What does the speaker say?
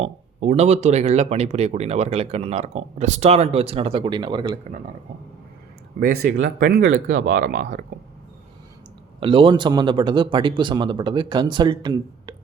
உணவுத்துறைகளில் பணிபுரியக்கூடிய நபர்களுக்கு நல்லா இருக்கும். ரெஸ்டாரண்ட் வச்சு நடத்தக்கூடிய நபர்களுக்கு நல்லா இருக்கும். பேசிக்கலாக பெண்களுக்கு அபாரமாக இருக்கும். லோன் சம்மந்தப்பட்டது, படிப்பு சம்மந்தப்பட்டது, கன்சல்டன்ட்.